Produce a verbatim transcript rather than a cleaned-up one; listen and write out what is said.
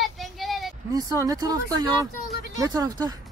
Nisa ne tarafta ya? Ne tarafta?